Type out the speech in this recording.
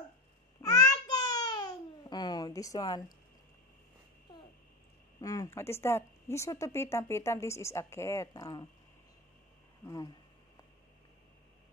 Oh, this one. What is that? You show to Pitam. Pitam, this is a cat. Oh.